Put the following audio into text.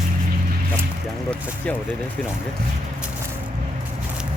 กับเสียงรถตะเกียวเด้อพี่น้องเด้อ